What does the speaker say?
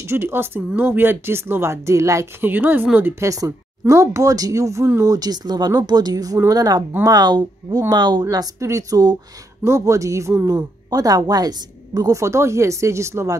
Judy Austin know where Gistlover dey. Like, you don't even know the person. Nobody even know Gistlover. Nobody even know whether na man o, woman o, na spirit o. Nobody even know. Otherwise, we go for don hear say Gistlover.